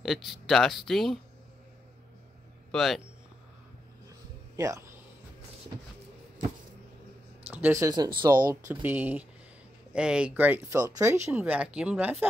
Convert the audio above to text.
It's dusty, but yeah. This isn't sold to be a great filtration vacuum, but I